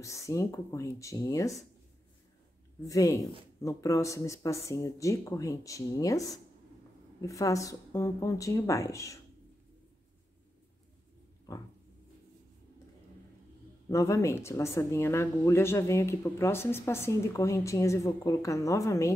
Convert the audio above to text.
5 correntinhas, venho no próximo espacinho de correntinhas e faço um pontinho baixo. Ó. Novamente, laçadinha na agulha, já venho aqui pro próximo espacinho de correntinhas e vou colocar novamente.